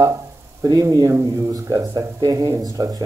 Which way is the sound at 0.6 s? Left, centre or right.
Right.